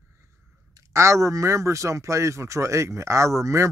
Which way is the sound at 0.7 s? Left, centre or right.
Right.